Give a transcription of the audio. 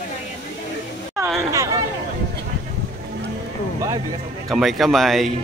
Kamay-kamay.